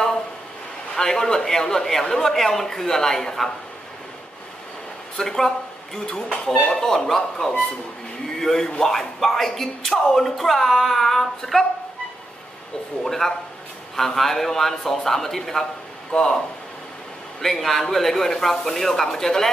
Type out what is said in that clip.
L อะไรก็ลวด L ลวด L แล้วลวด L มันคืออะไรอะครับ สวัสดีครับ YouTube ขอต้อนรับเข้าสู่ DIY by Guitar นะครับ สวัสดีครับ โอ้โหนะครับ ห่างหายไปประมาณ 2-3 อาทิตย์นะครับ ก็เร่งงานด้วยอะไรด้วยนะครับ วันนี้เรากลับมาเจอกันแล้ว